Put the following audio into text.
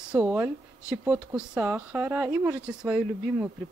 Соль, щепотку сахара и можете свою любимую приправу.